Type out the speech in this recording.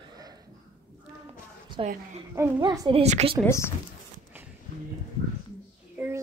So yeah, and yes, it is Christmas. Here's